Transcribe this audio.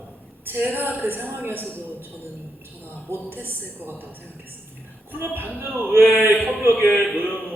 제가 그 상황이었어도 저는 전화 못했을 것 같다고 생각했습니다. 그러면 반대로 왜 협약에 노연우